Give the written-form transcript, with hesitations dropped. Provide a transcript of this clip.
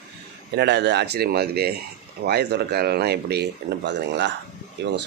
என்னடா இது ஆச்சரியமாக இருக்குதே, வாயை திறக்காரனா எப்படி என்ன பார்க்குறீங்களா? இவங்க.